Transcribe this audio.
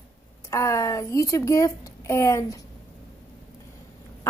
YouTube gift, and